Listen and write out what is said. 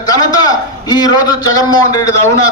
ఘనత ఈ రోజు జగన్మోహన్ రెడ్డి అవునా?